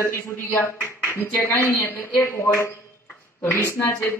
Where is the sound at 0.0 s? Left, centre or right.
Left.